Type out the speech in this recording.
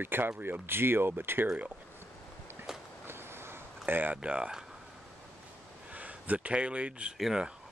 Recovery of geomaterial. And the tailings in a